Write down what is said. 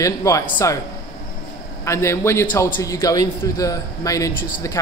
Right, so, and then when you're told to, you go in through the main entrance to the